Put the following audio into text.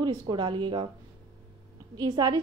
इसको डालिएगा। ये सारी।